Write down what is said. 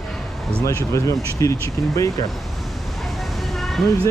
Значит, возьмем 4 chicken bake а. Ну и взять.